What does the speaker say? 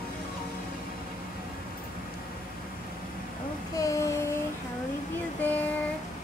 Okay, I'll leave you there.